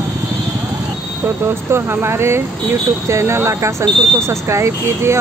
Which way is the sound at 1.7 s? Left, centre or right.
Right.